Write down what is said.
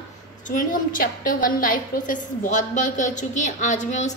Student, हम chapter 1 life process बहुत बार कर चुकी हैं। आज मैं उस